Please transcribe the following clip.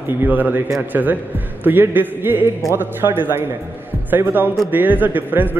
TV वगैरह देखें अच्छे से। तो ये एक बहुत अच्छा डिज़ाइन है। सही बताऊँ तो there is a difference.